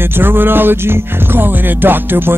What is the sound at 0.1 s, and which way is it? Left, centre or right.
Music, right.